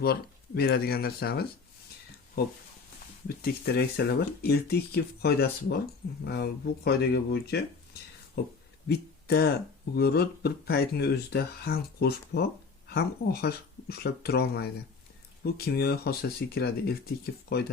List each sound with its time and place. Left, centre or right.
0.0 s speech: left
3.2 s speech: left
8.9 s speech: left